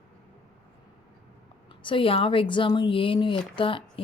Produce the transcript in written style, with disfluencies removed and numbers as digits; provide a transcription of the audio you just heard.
So ಯಾವ exam, ಏನು ಎತ್ತ.